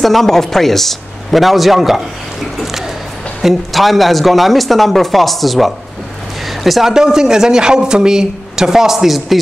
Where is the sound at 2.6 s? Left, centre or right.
Centre.